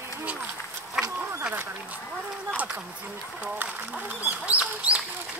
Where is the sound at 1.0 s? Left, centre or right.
Centre.